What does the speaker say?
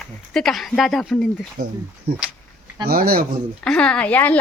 ತುಕ ದಾದಾ ಪುಂಡಿಂದು. ಆಣೆ ಆಪುಂಡು. ಯಾನ್.